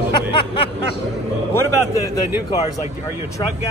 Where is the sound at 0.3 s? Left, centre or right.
Left.